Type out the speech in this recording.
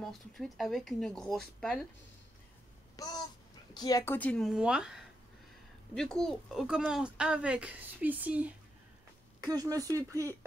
Commence tout de suite avec une grosse palle qui est à côté de moi. Du coup, on commence avec celui-ci que je me suis pris.